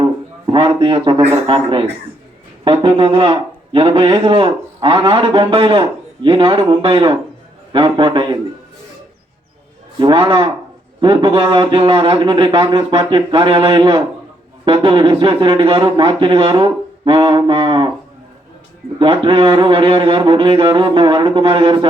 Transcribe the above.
భారతీయ స్వతంత్ర కాంగ్రెస్ 1885లో ఆనాడు బొంబాయిలో, ఈనాడు ముంబైలో ఏర్పాటయ్యింది. ఇవాళ తూర్పుగోదావరి జిల్లా రాజమండ్రి కాంగ్రెస్ పార్టీ కార్యాలయంలో పెద్దలు విశ్వేశ్వరరెడ్డి గారు, మార్టిన్ గారు, మా డాక్టర్ గారు, వడియార్ గారు, మురళీ గారు, మా వరుణ్ కుమార్ గారు.